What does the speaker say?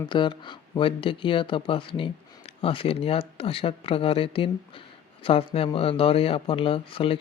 नंतर वैद्यकीय तपासणी असेल. यात अशाच प्रकारे तीन चाचण्याद्वारे आपल्याला.